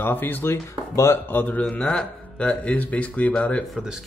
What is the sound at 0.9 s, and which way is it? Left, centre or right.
Speech, left.